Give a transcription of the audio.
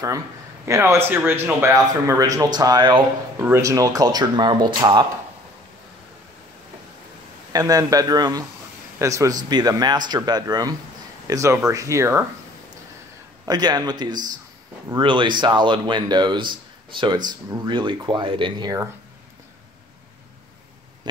You know, it's the original bathroom, original tile, original cultured marble top. And then bedroom, this would be the master bedroom, is over here. Again, with these really solid windows, so it's really quiet in here.